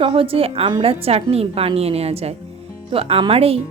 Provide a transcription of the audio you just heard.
সহজে আমড়ার চাটনি বানিয়ে নেওয়া যায়। তো আমার এই